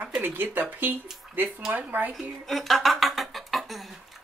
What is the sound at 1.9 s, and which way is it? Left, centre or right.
Speech, right.